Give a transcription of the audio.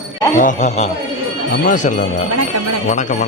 அம்மா சொல்லுங்க. வணக்கம். வணக்கம்.